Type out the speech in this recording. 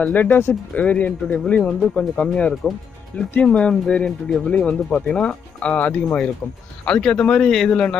Lead acid வேரியண்ட்டுடைய விலை வந்து கொஞ்சம் கம்மியாக இருக்கும். லித்தியம் அயன் வேரியண்ட்டுடைய விலை வந்து பார்த்திங்கன்னா அதிகமாக இருக்கும். அதுக்கேற்ற மாதிரி இதில்.